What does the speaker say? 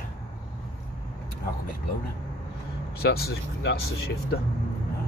How come it's blue now? So that's the shifter.